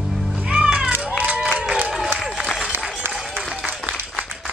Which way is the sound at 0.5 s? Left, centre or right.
Centre.